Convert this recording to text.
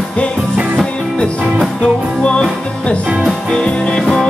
Can't you see, miss? No one can miss anymore.